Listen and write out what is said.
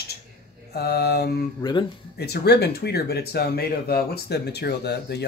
Ribbon? It's a ribbon tweeter, but it's made of, what's the material, the